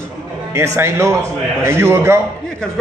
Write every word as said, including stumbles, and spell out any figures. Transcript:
In Saint Louis, and you will go? Yeah, because.